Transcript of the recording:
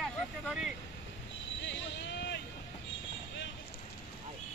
ধরি।